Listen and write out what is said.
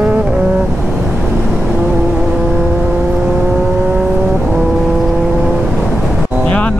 यहाँ।